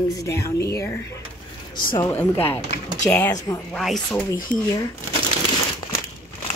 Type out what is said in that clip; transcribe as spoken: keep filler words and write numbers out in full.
Down here. So, and we got jasmine rice over here.